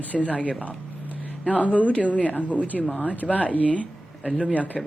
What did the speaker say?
စဉ်းစားခဲ့ပါဘူး။နောက်အန်ကယ်ဦးတင်ဦးနဲ့အန်ကယ်ဦးကြီးမောင်ကျမအရင်လွတ်မြောက်ခဲ့။